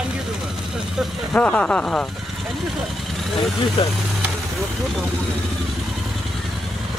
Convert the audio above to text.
Thank you sir.